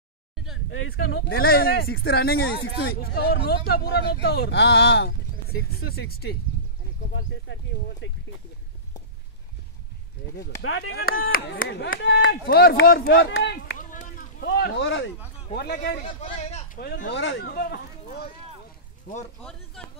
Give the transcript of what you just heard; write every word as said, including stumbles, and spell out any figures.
इसका नो ले ले, సిక్స్త్ రన్నింగ్ ఇది, సిక్స్త్. उसका और नोप था, पूरा नोप था और। हाँ हाँ। Six sixty. Batting అన్నా, batting. Four four four four. Four అది. ఫోర్ లకే. ఫోర్ అది, ఫోర్.